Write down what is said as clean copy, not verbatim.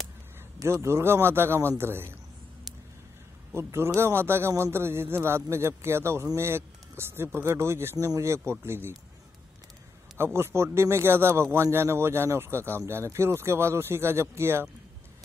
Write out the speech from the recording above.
जो दुर्गा माता का मंत्र है, वो दुर्गा माता का मंत्र जिस दिन रात में जप किया था उसमें एक स्त्री प्रकट हुई जिसने मुझे एक पोटली दी। अब उस पोटली में क्या था भगवान जाने, वो जाने, उसका काम जाने। फिर उसके बाद उसी का जप किया।